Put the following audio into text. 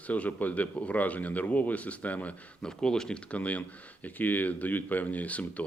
Це вже йде враження нервової системи, навколишніх тканин, які дають певні симптоми.